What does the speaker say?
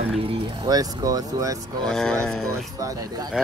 West Coast, West Coast, West Coast, fuck.